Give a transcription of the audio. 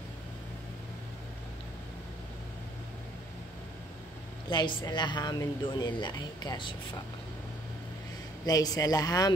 ليس لها من دون الله كاشفة، ليس لها.